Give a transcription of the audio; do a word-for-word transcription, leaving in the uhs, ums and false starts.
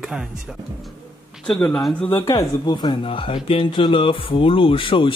看一下。这个篮子的盖子部分呢，还编织了福禄寿。